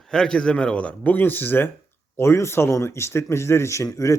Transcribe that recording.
Herkese merhabalar. Bugün size oyun salonu işletmeciler için